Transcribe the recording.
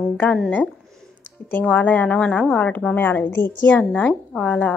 ගන්න. ඉතින් ඔයාලා යනවා නම් ඔයාලට මම යන විදිහ කියන්නම්. ඔයාලා.